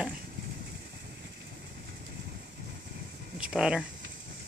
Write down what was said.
Much better.